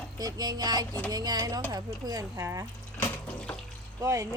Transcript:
เฮ็ดง่ายๆ กินง่ายๆ เนาะค่ะเพื่อนๆ ค่ะ ก้อย